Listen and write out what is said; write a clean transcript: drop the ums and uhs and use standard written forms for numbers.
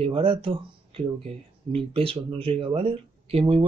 Barato, creo que 1000 pesos no llega a valer, que es muy bueno.